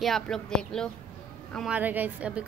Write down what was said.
ये आप लोग देख लो हमारा गाइस अभी।